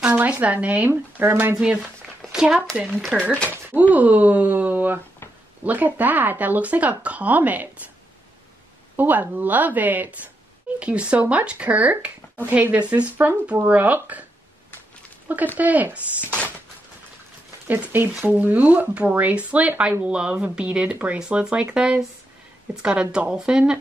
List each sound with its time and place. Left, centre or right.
0.0 s speech: centre
2.3 s speech: centre
3.9 s speech: right
8.9 s speech: right
15.2 s speech: right
17.6 s speech: right